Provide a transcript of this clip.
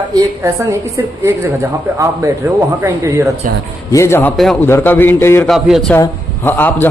एक ऐसा नहीं कि सिर्फ एक जगह जहाँ पे आप बैठ रहे हो वहाँ का इंटीरियर अच्छा है, ये जहाँ पे है उधर का भी इंटीरियर काफ़ी अच्छा है। हाँ, आप जहाँ।